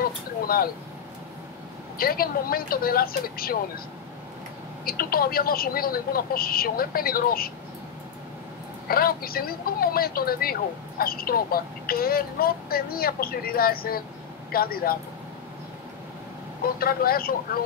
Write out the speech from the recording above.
Los tribunales. Llega el momento de las elecciones y tú todavía no has asumido ninguna posición. Es peligroso. Ramfis en ningún momento le dijo a sus tropas que él no tenía posibilidad de ser candidato. Contrario a eso, lo